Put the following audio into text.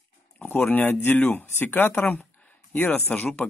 Корни отделю секатором и рассажу по